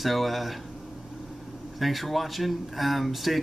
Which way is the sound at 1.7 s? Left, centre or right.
Centre.